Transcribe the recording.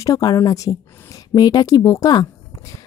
কারণ আছে। মেয়েটা কি বোকা?